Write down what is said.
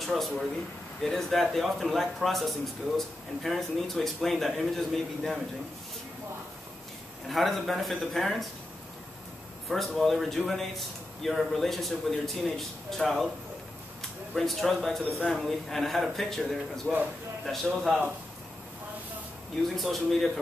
Trustworthy. It is that they often lack processing skills, and parents need to explain that images may be damaging. And how does it benefit the parents? First of all, it rejuvenates your relationship with your teenage child, brings trust back to the family, and I had a picture there as well that shows how using social media